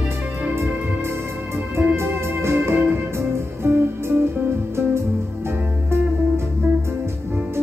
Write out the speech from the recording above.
(no speech)